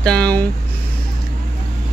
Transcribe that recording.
Então.